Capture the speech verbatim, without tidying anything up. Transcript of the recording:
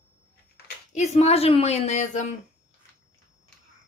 И смажем майонезом.